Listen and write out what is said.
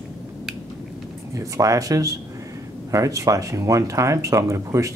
It flashes. All right, it's flashing one time, so I'm going to push